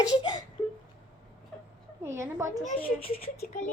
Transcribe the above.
Ні, я не бачу, що є. Чуть-чуть.